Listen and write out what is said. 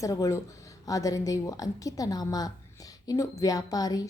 ಹೆಸರುಗಳು. ಆದ್ದರಿಂದ ಇವು ಅಂಕಿತನಾಮ. ಇನ್ನು ವ್ಯಾಪಾರಿ.